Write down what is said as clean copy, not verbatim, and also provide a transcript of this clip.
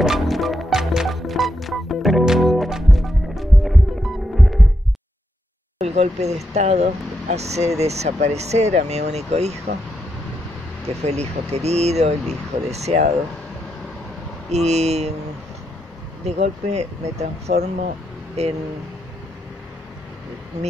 El golpe de Estado hace desaparecer a mi único hijo, que fue el hijo querido, el hijo deseado, y de golpe me transformo en mi